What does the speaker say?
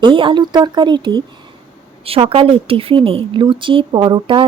এই আলুর তরকারিটি সকালে টিফিনে লুচি, পরোটা,